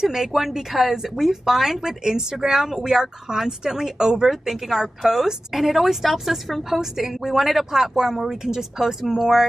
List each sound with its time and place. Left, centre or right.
0.0 s a woman's voice: centre